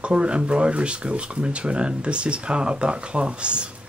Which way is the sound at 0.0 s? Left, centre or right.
Right.